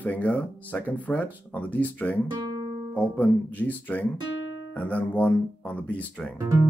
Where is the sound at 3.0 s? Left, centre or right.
Left.